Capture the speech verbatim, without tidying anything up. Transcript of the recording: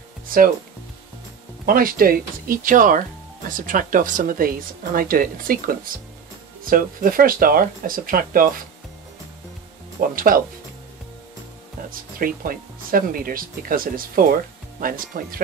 So what I should do is each hour I subtract off some of these, and I do it in sequence. So for the first hour I subtract off one twelfth. That's three point seven meters because it is four minus zero point three.